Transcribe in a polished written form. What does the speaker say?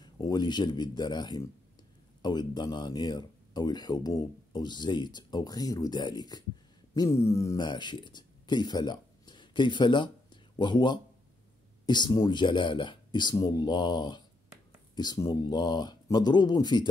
ولجلب الدراهم أو الدنانير أو الحبوب أو الزيت أو غير ذلك مما شئت. كيف لا؟ كيف لا؟ وهو اسم الجلالة، اسم الله، اسم الله مضروب في.